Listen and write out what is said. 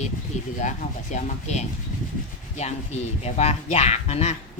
ที่เหลือเฮาก็สิเอามาแกง อย่างที่แบบว่าอยากอะนะ